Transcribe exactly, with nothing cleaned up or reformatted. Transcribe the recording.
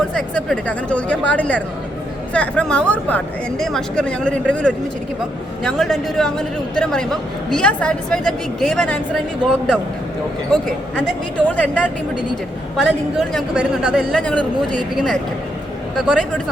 Also accepted it. അങ്ങനെ ചോദിക്കാൻ പാടില്ലായിരുന്നു. So from our part, എന്റെ അഷ്കറിന് ഞങ്ങളൊരു ഇന്റർവ്യൂവിൽ ഒരുമിച്ചിരിക്കുമ്പം ഞങ്ങൾ രണ്ടുപേരും അങ്ങനെ ഒരു ഉത്തരം പറയുമ്പം we are satisfied that we gave an answer and we walked out. Okay, and then we told the entire team delete it. പല ലിങ്കുകളും ഞങ്ങൾക്ക് വരുന്നുണ്ട്, അതെല്ലാം ഞങ്ങൾ റിമൂവ് ചെയ്യിപ്പിക്കുന്നതായിരിക്കും. കുറേ പേരോട്.